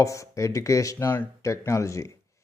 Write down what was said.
Of Educational Technology.